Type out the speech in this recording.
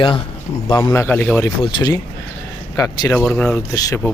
বামনা কালিকাবাড়ি ফুলছড়ি কাকচিরা বরগুনার উদ্দেশ্যে।